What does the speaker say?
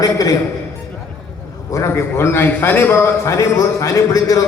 நினைக்கிறேன். உனக்கு உன்னை சனி பிடிக்கிறது.